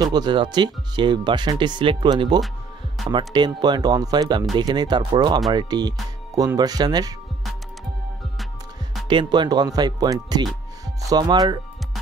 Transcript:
করতে যাচ্ছি সেই ভার্সনটি সিলেক্ট করে নিব। আমার 10.15, আমি দেখে নিই তারপরেও আমার এটি কোন ভার্সনের, 10.15.3। সো আমার